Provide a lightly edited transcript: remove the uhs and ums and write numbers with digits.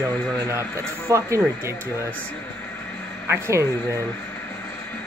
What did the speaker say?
Jones running up. That's fucking ridiculous. I can't even.